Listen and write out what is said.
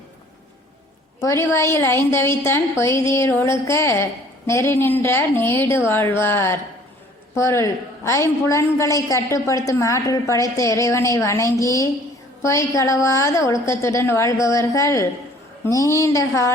பொறிவாயில் ஐந்தவித்தான் பொய்தீர் ஒழுக்க நெறி நின்றார் நீடு வாழ்வார். பொருள்: ஐம்புலன்களை கட்டுப்படுத்தும் ஆற்றல் படைத்த இறைவனை வணங்கி பொய் கலவாத ஒழுக்கத்துடன் வாழ்பவர்கள் நீண்ட கால.